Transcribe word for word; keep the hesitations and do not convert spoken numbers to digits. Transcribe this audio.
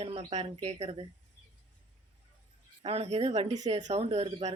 நம்ம பாருங்க கேட்குறது. அவனுக்கு ஏதோ வண்டி சவுண்டு வருது பாருங்க.